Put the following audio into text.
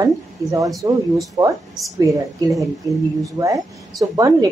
Is also used for squirrel, गिलहरी के लिए यूज हुआ है। So one.